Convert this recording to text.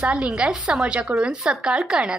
लिंगायत समाजाकडून सत्कार करण्यात.